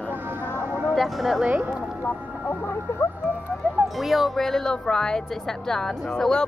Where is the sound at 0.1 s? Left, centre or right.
Right.